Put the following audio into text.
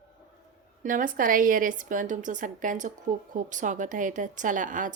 नमस्कार, या रेसिपीमध्ये तुमचं सगळ्यांचं खूप खूप स्वागत आहे. तर चला, आज